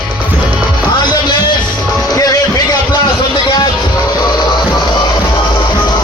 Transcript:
All the players, give a big applause on the catch.